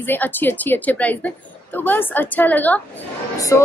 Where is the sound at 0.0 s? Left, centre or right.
Centre.